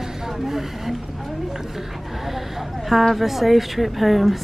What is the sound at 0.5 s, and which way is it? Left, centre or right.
Speech, centre.